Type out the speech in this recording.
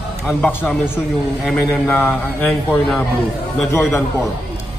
Unbox namin soon yung M&M na Encore na blue, na Jordan 4.